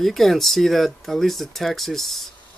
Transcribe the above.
You can see that at least the text is